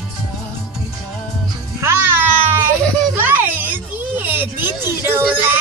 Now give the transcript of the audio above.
Hi! My name is Ian. Did you know that?